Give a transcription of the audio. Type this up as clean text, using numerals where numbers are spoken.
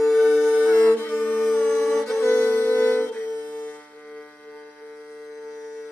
(no speech)